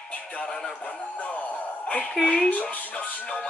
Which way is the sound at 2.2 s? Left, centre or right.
Left.